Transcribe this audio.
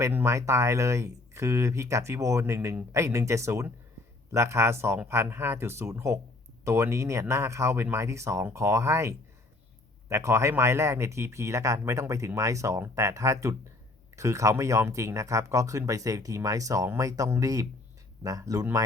เป็นไม้ตายเลย คือพิกัด Fibo 11เอ้ย170 ราคา 2,005.06 ตัวนี้เนี่ยน่าเข้าเป็นไม้ที่ 2 ขอให้ แต่ขอให้ไม้แรกเนี่ย TP แล้วกันไม่ต้องไปถึงไม้ 2 แต่ถ้าจุด คือเขาไม่ยอมจริงนะครับ ก็ขึ้นไป sell ทีไม้ 2 ไม่ต้องรีบนะลุ้นไม้